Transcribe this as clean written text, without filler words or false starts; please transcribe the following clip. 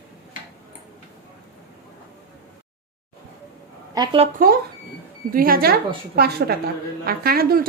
1,02,500 টাকা। আর কানের দুলটা।